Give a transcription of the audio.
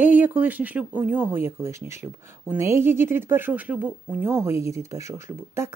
Є колишній шлюб, у нього є колишній шлюб. У неї є діти від першого шлюбу, у нього є діти від першого шлюбу. Так.